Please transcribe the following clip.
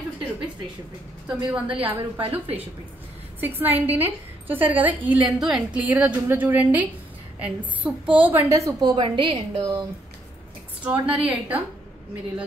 50 rupees free shipping, 950 రూపాయలు free shipping, 699. చూసారు కదా ఈ లెంత్ అండ్ క్లియర్గా జూమ్లో చూడండి. అండ్ సూపర్బ్ అంటే సూపర్బ్ అండి. And extraordinary item. మీరు ఇలా.